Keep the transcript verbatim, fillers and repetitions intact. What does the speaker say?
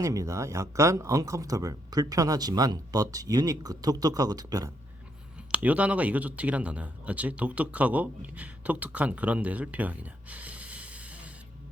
입니다. 약간 uncomfortable, 불편하지만 but unique, 독특하고 특별한. 이 단어가 exotic이란 단어야. 맞지? 독특하고 독특한 그런 데를 표현하기냐.